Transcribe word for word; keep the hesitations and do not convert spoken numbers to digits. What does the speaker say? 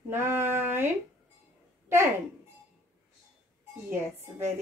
nine, ten. Yes, very.